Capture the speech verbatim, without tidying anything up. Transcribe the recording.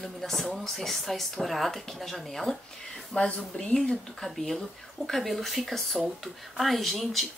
Iluminação, não sei se está estourada aqui na janela, mas o brilho do cabelo, o cabelo fica solto. Ai, gente,